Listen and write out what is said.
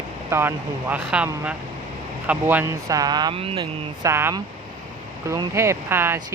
ตอนหัวค่ำฮะ ขบวน 313 กรุงเทพภาชี